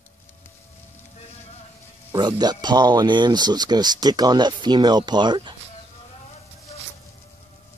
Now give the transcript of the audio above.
Rub that pollen in so it's going to stick on that female part.